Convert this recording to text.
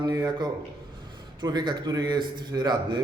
Mnie jako człowieka, który jest radnym.